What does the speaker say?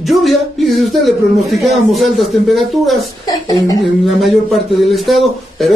Lluvia, fíjese usted, le pronosticábamos altas temperaturas en la mayor parte del estado, pero